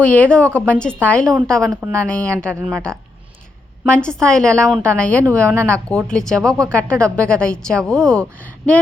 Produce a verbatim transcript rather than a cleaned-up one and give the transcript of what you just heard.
ఏదో ఒక మంచి స్థాయిలో ఉంటావనుకున్నానే అంటాడనమాట. మంచి స్థాయిలో ఎలా ఉంటానయ్యా, నువ్వేమన్నా నాకు కోట్లు ఇచ్చావా, ఒక కట్ట డబ్బే కదా ఇచ్చావు. నేను.